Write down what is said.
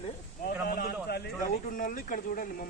ఇక్కడ ముందు డౌట్ ఉన్న వాళ్ళు ఇక్కడ చూడండి.